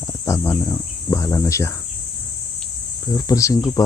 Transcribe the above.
Tama na, bahala na siya. Pero pansin ko pa.